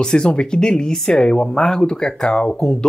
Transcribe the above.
Vocês vão ver que delícia é o amargo do cacau com